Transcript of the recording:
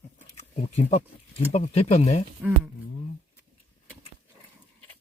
오, 김밥 데폈네. 응.